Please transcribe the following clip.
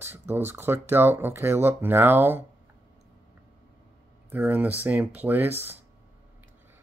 Those clicked out. Okay, look, now they're in the same place.